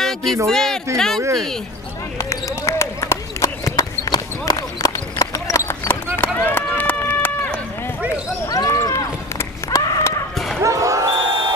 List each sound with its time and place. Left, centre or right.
0.0 s a sound: centre
0.5 s speech: centre
2.1 s basketball bounce: left
6.1 s run: left
8.5 s basketball bounce: left
9.7 s a sound: left
10.6 s basketball bounce: right
11.1 s music: right